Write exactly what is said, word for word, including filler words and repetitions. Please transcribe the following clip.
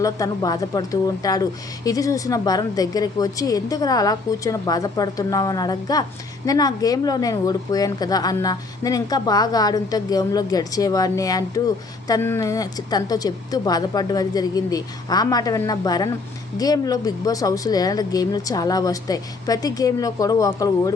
తను బాధపడుతూ ఉంటాడు. ఇది చూసిన భరణ్ దగ్గరికి వచ్చి, ఎందుకురా అలా కూర్చొని బాధపడుతున్నావు అని అడగ్గా, నేను ఆ గేమ్లో నేను ఓడిపోయాను కదా అన్న, నేను ఇంకా బాగా ఆడుంటే గేమ్లో గెలిచేవాడిని అంటూ తను తనతో చెప్తూ బాధపడడం అది జరిగింది. ఆ మాట విన్న భరణ్, గేమ్లో బిగ్ బాస్ హౌస్లో ఎలాంటి గేమ్లు చాలా వస్తాయి, ప్రతి గేమ్లో కూడా ఒకరు ఓడి.